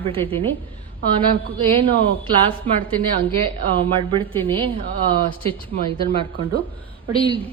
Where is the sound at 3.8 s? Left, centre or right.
Centre.